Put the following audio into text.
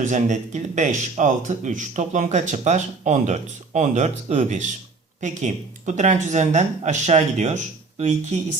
Üzerinde etkili 5, 6, 3. Toplamı kaç yapar? 14. 14 I1. Peki bu direnç üzerinden aşağı gidiyor. I2.